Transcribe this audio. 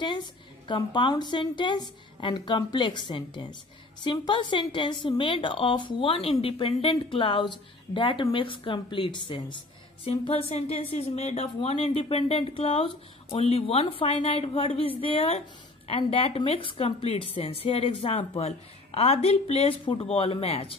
Compound sentence and complex sentence. Simple sentence made of one independent clause that makes complete sense. Simple sentence is made of one independent clause, only one finite verb is there, and that makes complete sense. Here example, Adil plays football match.